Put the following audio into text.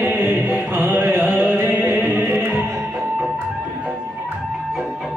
आया रे।